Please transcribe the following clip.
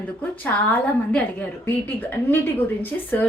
చాలా మంది అడిగారు. వీటి అన్నిటి గురించి సార్.